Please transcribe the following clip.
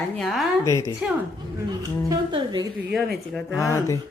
아니야. 네네. 체온. 체온 떨어지면 애기도 위험해지거든. 아, 네.